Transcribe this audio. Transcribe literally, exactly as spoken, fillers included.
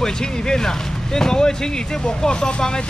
卖青鱼片啦，这挪威青鱼，这无挂大帮的。